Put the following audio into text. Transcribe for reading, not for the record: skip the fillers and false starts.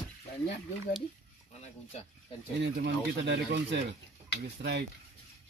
Banyak juga di. Mana kunca? Ini teman kita dari Konsel lagi strike.